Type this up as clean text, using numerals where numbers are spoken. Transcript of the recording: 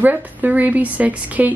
Rip 3B6 Kate.